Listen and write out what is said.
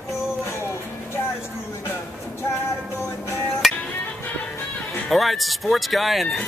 All right, it's the Sports Guy, and